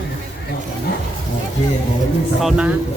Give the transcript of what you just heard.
เขานะ